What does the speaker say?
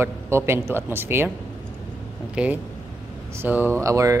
Open to atmosphere. Okay, so our